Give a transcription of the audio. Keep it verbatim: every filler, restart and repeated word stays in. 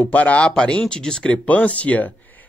Para a aparente discrepância.